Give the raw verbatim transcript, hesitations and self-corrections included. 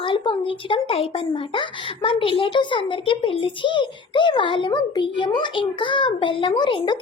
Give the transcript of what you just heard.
పాలు పొంగించడం టైప్ అనమాట. మన రిలేటివ్స్ అందరికీ పిలిచి వాళ్ళేమో బియ్యము ఇంకా బెల్లము రెండు.